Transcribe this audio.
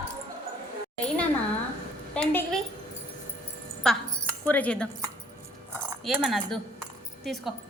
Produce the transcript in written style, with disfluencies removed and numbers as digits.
అయినా టెంటికి పా, కూర చేద్దాం. ఏమనద్దు, తీసుకో.